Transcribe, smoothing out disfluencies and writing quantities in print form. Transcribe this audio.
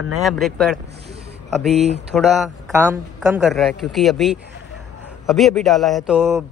नया brake pad अभी थोड़ा काम कम कर रहा है क्योंकि अभी अभी डाला है तो।